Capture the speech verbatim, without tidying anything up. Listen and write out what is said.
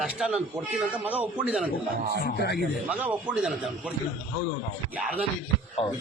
ಕಷ್ಟ ನಾನು ಕೊಡ್ತೀನಿ ಅಂತ ಮಗ ಒಪ್ಕೊಂಡಿದ್ದಾನಂತೆ. ಮಗ ಒಪ್ಕೊಂಡಿದ್ದಾನಂತೆ, ಅವ್ನು ಕೊಡ್ತೀನಿ ಅಂತ. ಯಾರ್ದಾನೆ ಇರ್ಲಿ.